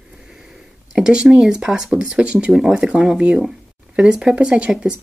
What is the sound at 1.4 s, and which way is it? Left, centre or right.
Speech, centre.